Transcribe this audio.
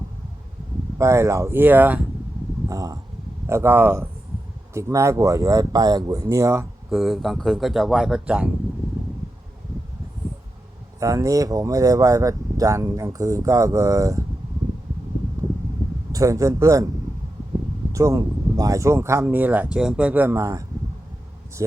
拜老爷啊，แล้วก็ ถึงแม่กัวจะไปกัวเนียคือกลางคืนก็จะไหว้พระจันทร์ ตอนนี้ผมไม่ได้ไหว้พระจันทร์กลางคืนก็ เชิญเพื่อนๆช่วงบ่ายช่วงค่ำนี้แหละเชิญเพื่อนๆมา